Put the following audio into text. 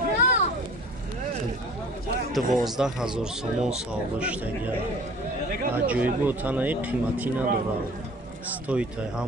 12 000 сомон савдо шудагия. Аҷоибот, танаи қиматӣ надорад. Стоит ҳам.